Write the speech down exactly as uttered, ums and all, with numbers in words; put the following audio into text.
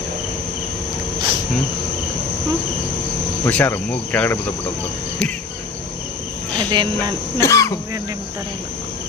ಹ್ಞೂ, ಹುಷಾರು, ಮೂಗು ಕೆಳಗಡೆ ಬಿದ್ದಬಿಟ್ಟದ್ದು. ಅದೇನು ನಾನು ನನ್ನ ನಿಮ್ಮ ಥರ ಇಲ್ಲ.